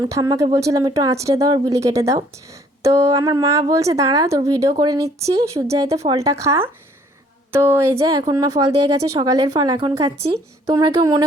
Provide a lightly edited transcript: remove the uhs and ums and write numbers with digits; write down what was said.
ঠাম্মাকে বলছিলাম একটু আঁচড়ে দাও আর বিলি কেটে দাও। তো আমার মা বলছে দাঁড়া তোর ভিডিও করে নিচ্ছি, সূর্যাইতে ফলটা খা। তো এই যে এখন মা ফল দিয়ে গেছে, সকালের ফল এখন খাচ্ছি। তোমরা কেউ মনে